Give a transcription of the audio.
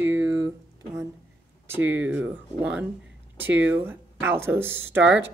2, 1, 2, 1, 2, alto start.